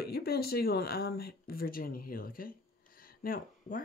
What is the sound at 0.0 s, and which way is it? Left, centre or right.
Speech, left.